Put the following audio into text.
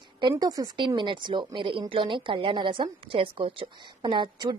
10 to 15 మినిట్స్లో మీరు ఇంట్లోనే కళ్యాణ రసం చేసుకోవచ్చు. మన